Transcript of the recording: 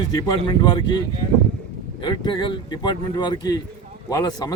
Department వారికి, electrical department వారికి వాళ్ళ సమస్య.